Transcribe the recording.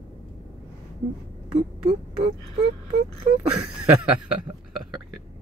Boop, boop, boop, boop, boop, boop, boop. All right.